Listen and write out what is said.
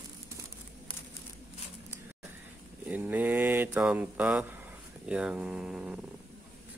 Ini contoh yang